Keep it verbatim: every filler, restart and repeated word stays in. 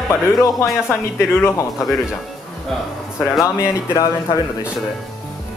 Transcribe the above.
やっぱルーローファン屋さんに行ってルーローファンを食べるじゃん。うん。それはラーメン屋に行ってラーメン食べるのと一緒で。